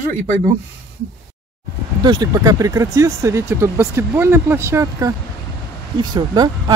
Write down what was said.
И пойду. Дождик пока прекратился. Видите, тут баскетбольная площадка. И все, да? А,